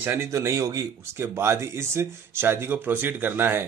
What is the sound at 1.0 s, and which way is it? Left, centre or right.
Speech, right.